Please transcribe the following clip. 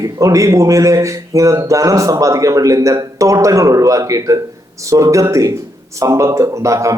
അതുകൊണ്ട് ഈ ഭൂമിയിലെ ഇങ്ങനെ ധനം സമ്പാദിക്കാൻ വേണ്ടിയുള്ള നെട്ടോട്ടങ്ങൾ ഒഴിവാക്കിയിട്ട് സ്വർഗത്തിൽ സമ്പത്ത് ഉണ്ടാക്കാൻ.